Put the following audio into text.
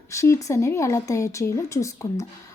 Sheets అనేవి ఎలా తయారు చేయాలో చూసుకుందాం.